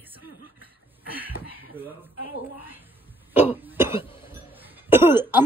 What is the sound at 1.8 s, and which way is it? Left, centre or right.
Speech, centre.